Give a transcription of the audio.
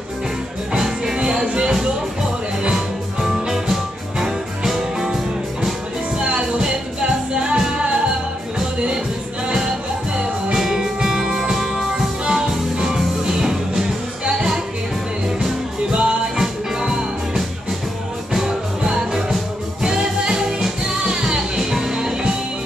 Me paso el día yendo por ahí. Cuando salgo de tu casa, me voy derecho hasta el Café Madrid. Y me gusta la gente que va a ese lugar. Voy por tu barrio, no puedo evitar ir ahí.